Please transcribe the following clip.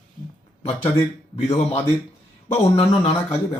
বাচ্চাদের, বিধবা মাদের বা অন্যান্য নানা কাজে।